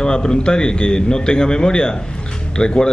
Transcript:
Va a preguntar y el que no tenga memoria recuerda.